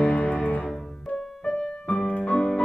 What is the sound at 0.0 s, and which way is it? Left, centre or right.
Music, left.